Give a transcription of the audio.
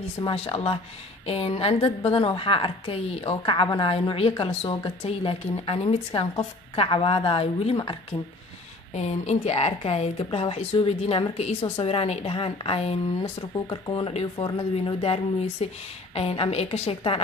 Maasha Allah, ani dad badan oo waxaa arkay oo ka cabanayo noocyo kala soo gatay, laakiin ani midkan qof ka cabaadayo weli ma arkin. Intii aa arkayay gabdhaha wax isoo weydiinaya markay iisoo sawiraan ay dhahaan "Nasra cookerka wuuna dhigo, foornada way noo daarmi weysay," ama ay ka sheegtaan.